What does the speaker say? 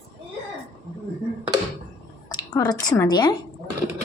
കുറച്ച് മതിയേ.